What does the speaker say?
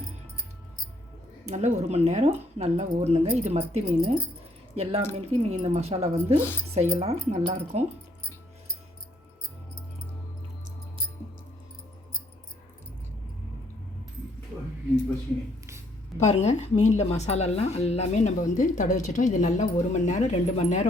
நல்லா 1 மணி நேரம் நல்லா ஊறணுங்க. இது மத்தி மீன். எல்லா மீனுக்கும் நீங்கள் இந்த மசாலா வந்து செய்யலாம், நல்லாயிருக்கும். பாருங்கள், மீனில் மசாலாலாம் எல்லாமே நம்ம வந்து தடவி வச்சுட்டோம். இது நல்லா 1 மணி நேரம் 2 மணி நேரம்.